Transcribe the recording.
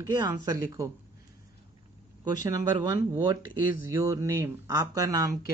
के आंसर लिखो। Question number 1, what is your name? आपका नाम क्या?